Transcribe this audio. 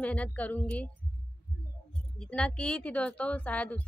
मेहनत करूँगी, जितना की थी दोस्तों शायद।